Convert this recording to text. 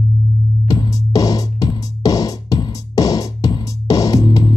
(no speech)